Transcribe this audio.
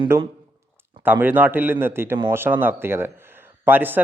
വീണ്ടും തമിഴ്നാട്ടിൽ നിന്നെത്തിയിട്ട് മോഷണം നടത്തിയത്. പരിസര.